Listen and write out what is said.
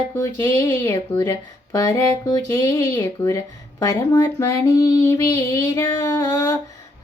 చేయకుర పరకు చేయకుర పరమాత్మ నీవేరా.